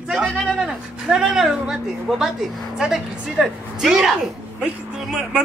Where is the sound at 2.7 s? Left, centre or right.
Centre.